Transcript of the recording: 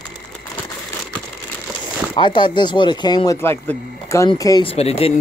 I thought this would have came with like the gun case, but it didn't.